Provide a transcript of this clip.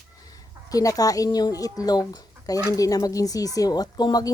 Kinakain yung itlog, kaya hindi na maging sisiw. At kung maging